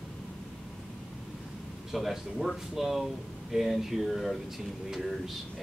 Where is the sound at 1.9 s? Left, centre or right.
Centre.